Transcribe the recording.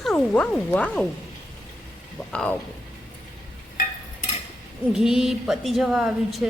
વાવ વાવ વાવ, ઘી પતી જવા આવ્યું છે.